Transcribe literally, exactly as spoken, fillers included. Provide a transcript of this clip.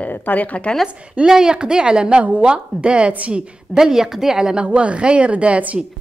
طريقة كانت، لا يقضي على ما هو ذاتي بل يقضي على ما هو غير ذاتي.